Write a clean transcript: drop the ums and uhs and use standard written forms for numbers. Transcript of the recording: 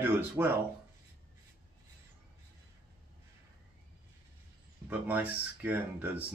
Do as well, but my skin does